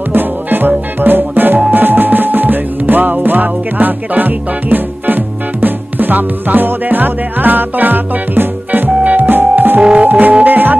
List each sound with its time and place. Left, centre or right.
0.1 s music: right
9.8 s music: right
10.0 s music: right